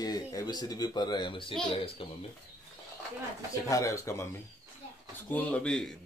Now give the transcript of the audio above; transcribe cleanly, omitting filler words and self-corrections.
ये ABCD भी पढ़ रहा है, हमें सीख रहा है इसका मम्मी, सिखा रहा है उसका मम्मी। स्कूल अभी।